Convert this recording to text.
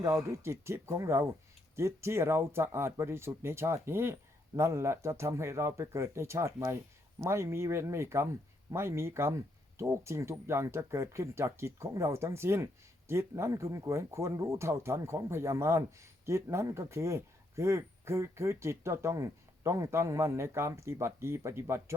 เราหรือจิตทิพย์ของเรา จิตที่เราสะอาดบริสุทธิ์ในชาตินี้ นั่นแหละจะทำให้เราไปเกิดในชาติใหม่ ไม่มีเวรไม่กรรม ไม่มีกรรม ทุกสิ่งทุกอย่างจะเกิดขึ้นจากจิตของเราทั้งสิ้น จิตนั้นคุณควรรู้เท่าทันของพญามารจิตนั้นก็คือจิตจะต้องตั้งมั่นในการปฏิบัติดีปฏิบัติชอบ